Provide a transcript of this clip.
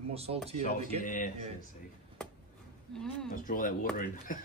More saltier they get. Yeah. See. Let's draw that water in.